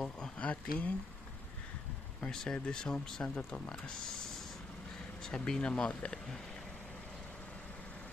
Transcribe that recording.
Ang ating Mercedes Home Santo Tomas Sabina model.